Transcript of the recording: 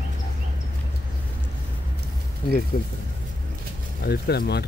ಹಂಗೆ ಇಟ್ಕೊಳ್ಳಿ ಸರ್. ಅದು ಇಟ್ಕೊಳ್ಳಿ.